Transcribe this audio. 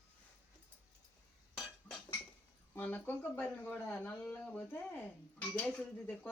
మన కుంకుమ భరణి కూడా నల్లగా పోతే ఇదే సురుదితే.